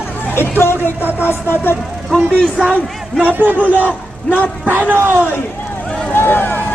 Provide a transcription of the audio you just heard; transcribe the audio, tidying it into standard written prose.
Ito ay tataas natin kundi isang nabubulok na Penoy!